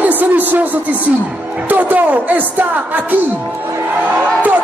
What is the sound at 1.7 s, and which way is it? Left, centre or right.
A woman's voice, right.